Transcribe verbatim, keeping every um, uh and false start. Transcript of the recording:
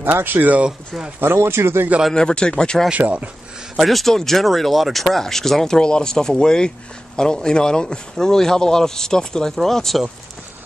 Actually, though, I don't want you to think that I never take my trash out. I just don't generate a lot of trash because I don't throw a lot of stuff away. I don't, you know, I don't, I don't really have a lot of stuff that I throw out, so.